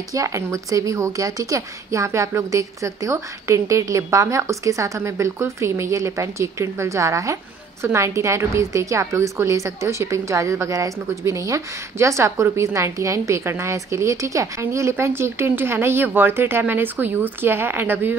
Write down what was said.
किया एंड मुझसे भी हो गया, ठीक है। यहाँ पे आप लोग देख सकते हो tinted lip balm है, उसके साथ हमें बिल्कुल फ्री में ये lip and cheek tint मिल जा रहा है। सो 99 रुपीज़ देखिए आप लोग इसको ले सकते हो। शिपिंग चार्जेस वगैरह इसमें कुछ भी नहीं है, जस्ट आपको रुपीज़ 99 पे करना है इसके लिए, ठीक है। एंड ये lip and cheek tint जो है ना ये वर्थ it है, मैंने इसको यूज़ किया है एंड अभी भी।